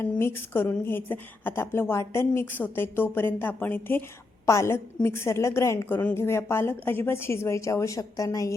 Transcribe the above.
Mix करून घ्यायचं. आता आपलं वाटण मिक्स होतं आहे तोपर्यंत आपण इथे पालक मिक्सरला ग्राइंड करून घेऊया. पालक अजिबात शिजवायची आवश्यकता नाही.